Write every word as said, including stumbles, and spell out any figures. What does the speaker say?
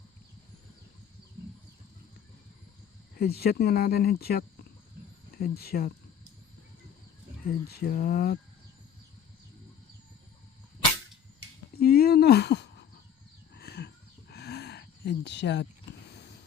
Headshot nga natin, headshot. Headshot. Headshot. Yun na. Headshot.